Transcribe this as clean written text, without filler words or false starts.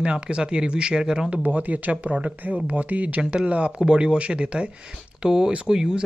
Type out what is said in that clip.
मैं आपके साथ ये रिव्यू शेयर कर रहा हूँ। तो बहुत ही अच्छा प्रोडक्ट है और बहुत ही जेंटल आपको बॉडी वॉश ये देता है। तो इसको यूज़।